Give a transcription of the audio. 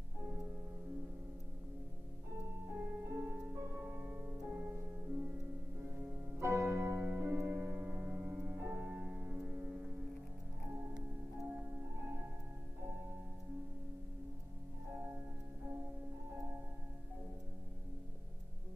(no speech)